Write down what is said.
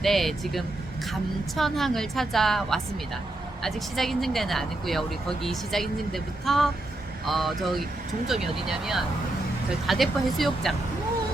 네, 지금 감천항을 찾아왔습니다. 아직 시작 인증대는 안 했고요. 우리 거기 시작 인증대부터 저기 종점이 어디냐면 저희 다대포 해수욕장.